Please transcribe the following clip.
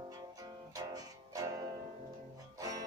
(no speech)